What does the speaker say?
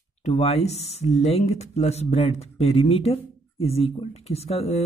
Twice length plus breadth perimeter is equal to किसका?